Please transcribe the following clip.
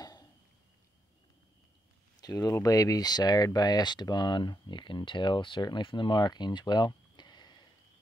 Two little babies sired by Esteban. You can tell certainly from the markings. Well,